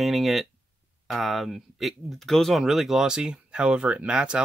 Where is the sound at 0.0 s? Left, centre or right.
Centre.